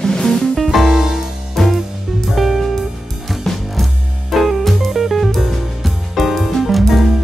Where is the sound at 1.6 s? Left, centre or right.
Centre.